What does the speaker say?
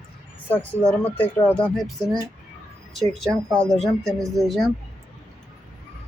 Saksılarımı tekrardan hepsini çekeceğim, kaldıracağım, temizleyeceğim.